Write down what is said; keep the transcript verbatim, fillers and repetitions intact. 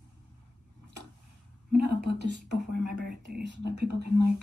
I'm gonna upload this before my birthday so that people can like